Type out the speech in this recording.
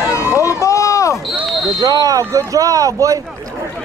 Hold the ball. Good job, boy.